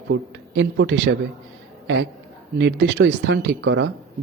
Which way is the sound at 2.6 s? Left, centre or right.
Right.